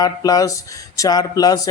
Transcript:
4+4+